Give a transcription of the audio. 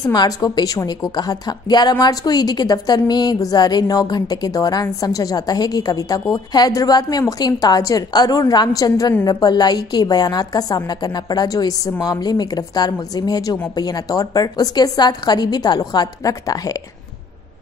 मार्च को पेश होने को कहा था। 11 मार्च को ईडी के दफ्तर में गुजारे 9 घंटे के दौरान समझा जाता है कि कविता को हैदराबाद में मुकीम ताजिर अरुण रामचंद्रन पिल्लाई के बयानात का सामना करना पड़ा, जो इस मामले में गिरफ्तार मुलजिम है, जो मुबैना तौर पर उसके साथ करीबी ताल्लुकात रखता है।